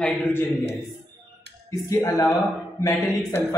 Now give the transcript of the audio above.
Hydrogen gas. इसके अलावा metallic sulphide.